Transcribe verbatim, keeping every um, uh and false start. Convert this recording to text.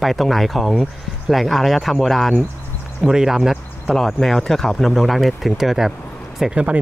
ไปตรงไหนของแหล่งอารยธรรมโบราณ บุรีรัมย์นะตลอดแนวเทือกเขาพนมดงรักเนี่ยถึงเจอแต่เศษเครื่องปั้น